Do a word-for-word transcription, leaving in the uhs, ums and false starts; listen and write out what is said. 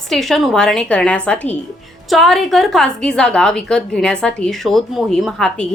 Station उभारणी करण्यासाठी चार एकर खासगी जागा विकत घेण्यासाठी शोध मोहीम हाती.